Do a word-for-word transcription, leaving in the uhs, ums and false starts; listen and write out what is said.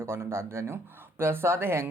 ಕೊಂಡಾದನು. Prasad.